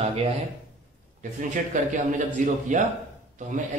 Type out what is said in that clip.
आ गया है। डिफ्रेंशिएट करके हमने जब जीरो किया तो हमें।